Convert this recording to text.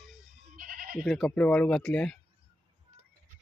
इकडे कपडे वाळू घातले आहे.